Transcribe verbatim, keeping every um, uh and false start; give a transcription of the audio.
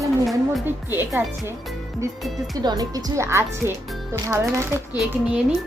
রুমের মধ্যে কেক আছে, বিস্কিট টিস্কিট অনেক কিছুই আছে, তো ভাবলাম একটা কেক নিয়ে নিই।